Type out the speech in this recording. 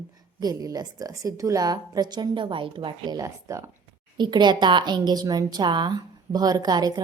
गेलेलं असतं. सिद्धूला प्रचंड वाईट वाटलेलं असतं. इकडे आता एंगेजमेंटच्या भर कार्यक्रम.